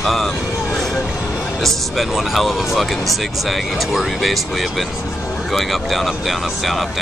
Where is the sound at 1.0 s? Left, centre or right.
Centre.